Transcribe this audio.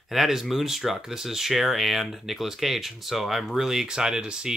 And that is Moonstruck. This is Cher and Nicolas Cage. And so I'm really excited to see.